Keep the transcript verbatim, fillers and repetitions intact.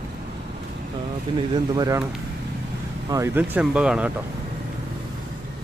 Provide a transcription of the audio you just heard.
പിന്നെ ഇതെന്ത് മരമാണ്? ആ, ഇതും ചെമ്പകമാണ് കേട്ടോ.